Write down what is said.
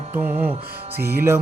சீலம்.